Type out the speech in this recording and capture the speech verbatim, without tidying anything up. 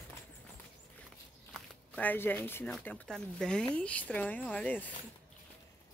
Com a gente, né? O tempo tá bem estranho, olha isso.